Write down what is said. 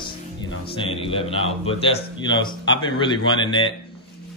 You know what I'm saying, 11 hours. But that's, you know, I've been really running that.